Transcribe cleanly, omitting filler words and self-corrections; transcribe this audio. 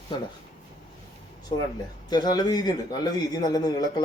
കണ്ടോ? സോൾ കണ്ടില്ലേ? അത്യാവശ്യം നല്ല വീതിയുണ്ട്, നല്ല വീതി, നല്ല നീളമൊക്കെ.